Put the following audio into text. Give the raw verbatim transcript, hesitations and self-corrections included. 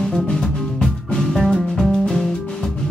(no speech)